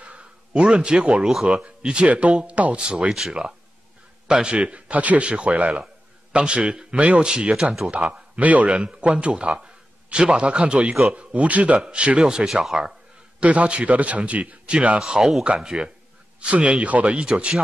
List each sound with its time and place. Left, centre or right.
0.0 s a sound: right
1.3 s speech: centre
1.6 s a man's voice: right
4.5 s a man's voice: right
6.3 s a man's voice: right
7.9 s a man's voice: right; by 12.9 s centre
13.4 s a man's voice: right
15.0 s speech: centre
15.4 s a man's voice: right